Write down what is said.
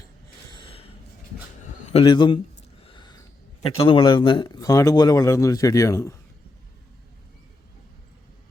ഇതും പെട്ടെന്ന് വളരുന്ന കാട് പോലെ വളരുന്നൊരു ചെടിയാണ്.